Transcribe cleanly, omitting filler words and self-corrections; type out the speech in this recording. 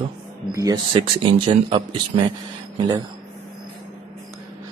BS6 engine अब इसमें मिलेगा।